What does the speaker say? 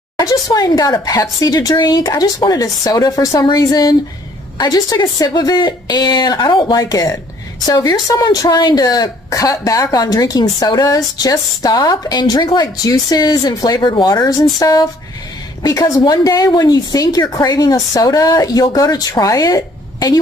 I just went and got a Pepsi to drink. I just wanted a soda for some reason. I just took a sip of it and I don't like it. So if you're someone trying to cut back on drinking sodas, just stop and drink like juices and flavored waters and stuff. Because one day when you think you're craving a soda, you'll go to try it and you